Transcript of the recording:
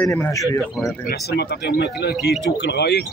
منها شوية خويا. على حسب ما تعطيهم ماكله كي توكل غاية.